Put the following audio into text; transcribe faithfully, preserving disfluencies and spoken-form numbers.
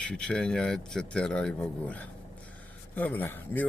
Ćwiczenia, et cetera i w ogóle. Dobra, miło.